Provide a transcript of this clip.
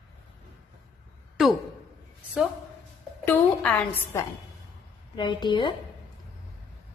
2. So 2 and span. Right here.